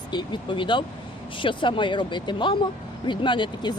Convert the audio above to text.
Відповідав, що це має робити мама. Від мене такі.